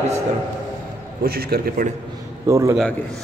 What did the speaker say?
इस तरह कोशिश करके पढ़ें, जोर लगा के।